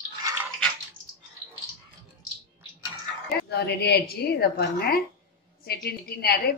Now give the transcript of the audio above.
Ready ஆயிடுச்சு. இதை பாருங்க, செட்டிநாடு.